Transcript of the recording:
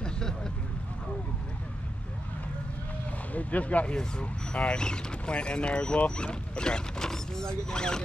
It just got here, so. All right, plant in there as well. Okay.